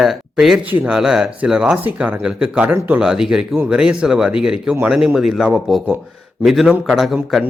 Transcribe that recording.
பெயர்ச்சினால சில ராசிக்காரங்களுக்கு கடன் தொல்லை அதிகரிக்கும், விரய செலவு அதிகரிக்கும், மன நிம்மதி இல்லாமல் போகும். மிதுனம், கடகம், கன்னி.